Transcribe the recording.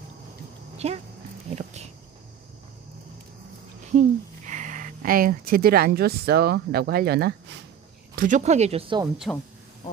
자, 이렇게. 아유, 제대로 안 줬어 라고 하려나? 부족하게 줬어, 엄청.